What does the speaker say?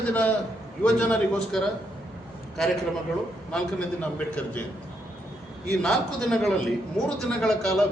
ದಿನ ಯುವಜನರಿಗೋಸ್ಕರ ಕಾರ್ಯಕ್ರಮಗಳು, ನಾಲ್ಕನೇ ದಿನ ಅಂಬೇಡ್ಕರ್ ಜಯಂತಿ. ಈ 4 ದಿನಗಳಲ್ಲಿ 3 ದಿನಗಳ ಕಾಲ.